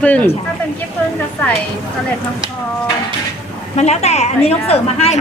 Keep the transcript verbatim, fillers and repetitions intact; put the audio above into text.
ผึ้ง ถ้าเป็นขี้ผึ้งจะใส่เสลดพังพร มันแล้วแต่อันนี้นกเสริมมาให้